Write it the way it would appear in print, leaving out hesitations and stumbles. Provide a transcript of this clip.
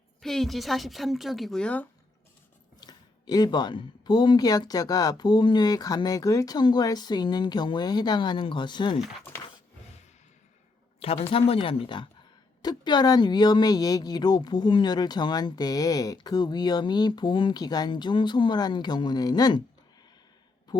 페이지 43쪽이고요. 1번 보험계약자가 보험료의 감액을 청구할 수 있는 경우에 해당하는 것은 답은 3번이랍니다. 특별한 위험의 얘기로 보험료를 정한 때에 그 위험이 보험기간 중 소멸한 경우에는.